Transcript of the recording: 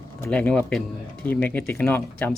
ตอนแรกนึกว่าเป็นที่ magnetic ข้างนอกจำ